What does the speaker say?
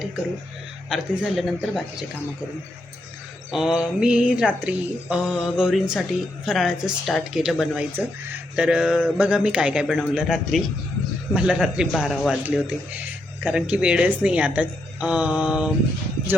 करू. आरती झाल्यानंतर बाकीचे कामं करू. मी रात्री गौरींसाठी फराळाचं स्टार्ट केलं बनवायचं. तर बघा मी काय काय बनवलं रात्री. मला रात्री 12 वाजले होते, कारण की वेळच नाही आता.